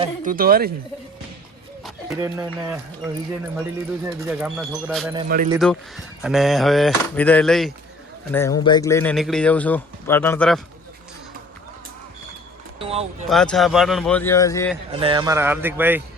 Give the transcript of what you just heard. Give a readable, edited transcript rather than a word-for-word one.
તું તો વારીશ ને. હિરેનને ને વિજયને મળી લીધું છે, બીજા ગામના છોકરા તેને મળી લીધું અને હવે વિદાય લઈ અને હું બાઇક લઈને નીકળી જાઉં છું પાટણ તરફ. પાછા પાટણ પહોંચી ગયા છીએ અને અમારા હાર્દિકભાઈ.